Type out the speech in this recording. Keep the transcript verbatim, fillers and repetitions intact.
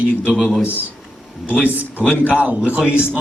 Їх довелось. Блиск клинка лиховісно.